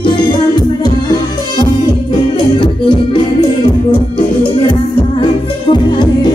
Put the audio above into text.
ธรรมดาของที่ถึงเป็นกดีแม่มีดวงแต่ดีไม่ราคาคนไหน